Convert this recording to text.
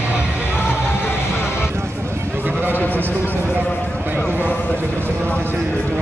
To znamená, že cestou se nedá tankovat, takže prosím vás, jestli.